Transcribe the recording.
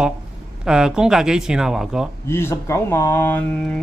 公價幾錢啊，華哥？ 29萬。